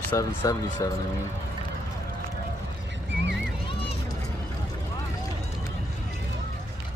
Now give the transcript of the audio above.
777, I mean.